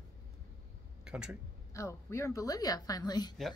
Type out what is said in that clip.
Country? Oh, we are in Bolivia finally. Yeah.